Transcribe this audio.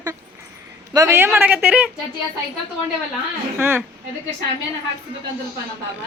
ಬಾಬಾ, ಏನ್ ಮಾಡಕತ್ತೀರಿ? ಚಚಿಯ ಸೈಕಲ್ ತಗೊಂಡೇವಲ್ಲ, ಅದಕ್ಕೆ ಶಾಮಿಯಾನ ಹಾಕ್ಸ್ಬೇಕಂದ್ರಪ್ಪ ನಮ್ಮ ಬಾಬಾ.